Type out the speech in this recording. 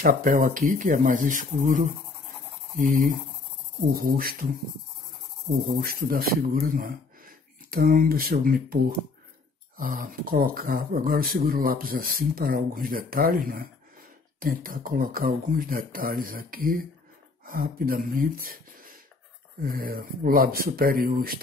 Chapéu aqui, que é mais escuro, e o rosto da figura, não é? Então, deixa eu me pôr a colocar, agora eu seguro o lápis assim para alguns detalhes, né? Tentar colocar alguns detalhes aqui rapidamente. O lábio superior está